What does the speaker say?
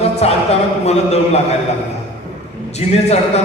चालताना तुम्हाला दम लागायला लागला, जिने चढताना.